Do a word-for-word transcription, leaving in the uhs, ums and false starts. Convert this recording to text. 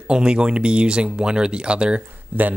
Only going to be using one or the other, then.